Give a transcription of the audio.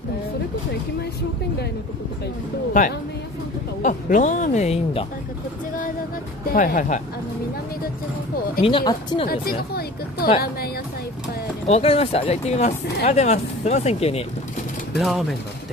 でもそれこそ駅前商店街のとことか行くと、はい。ラーメン屋さんとか多い。あ、ラーメンいいんだ。なんかこっち側じゃなくて、はいはいはい。南口の方。みんなあっちなんですね。あっちの方行くと、ラーメン屋さんいっぱいあります。わかりました。じゃあ行ってみます。ありがとうございます。すいません、急に。ラーメンだって。